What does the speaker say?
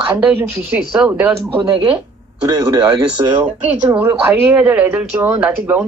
간단히 좀 줄 수 있어? 내가 좀 보내게? 그래, 그래, 알겠어요. 여기 좀 우리 관리해야 될 애들 좀 나한테 명.